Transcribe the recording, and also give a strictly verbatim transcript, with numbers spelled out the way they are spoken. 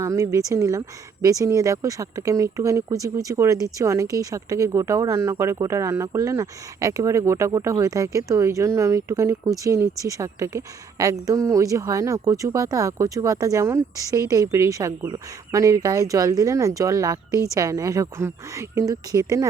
আমি বেছে নিলাম। বেছে নিয়ে দেখো শাকটাকে আমি একটুখানি কুচি কুচি করে দিচ্ছি। অনেকেই শাকটাকে গোটাও রান্না করে, গোটা রান্না করলে না একেবারে গোটা গোটা হয়ে থাকে, তো এই জন্য আমি একটুখানি কুচিয়ে নিচ্ছি শাকটাকে। একদম ওই যে হয় না কচু পাতা, কচু পাতা যেমন সেই টাইপের এই শাকগুলো, মানে এর গায়ে জল দিলে না জল লাগতেই চায় না এরকম, কিন্তু খেতে না।